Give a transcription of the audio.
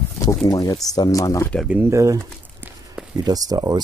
Gucken wir jetzt dann mal nach der Windel, wie das da aussieht.